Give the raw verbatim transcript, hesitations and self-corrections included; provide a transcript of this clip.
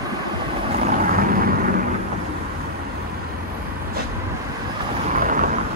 (no speech)